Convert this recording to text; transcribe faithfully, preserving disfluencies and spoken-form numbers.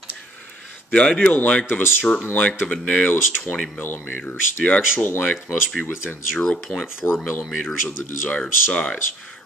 The ideal length of a certain length of a nail is twenty millimeters. The actual length must be within zero point four millimeters of the desired size.